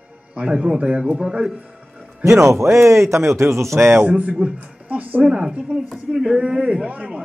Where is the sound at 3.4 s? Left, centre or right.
Right.